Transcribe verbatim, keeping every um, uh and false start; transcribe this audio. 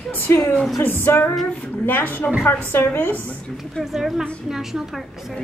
To preserve National Park Service. To preserve National Park Service.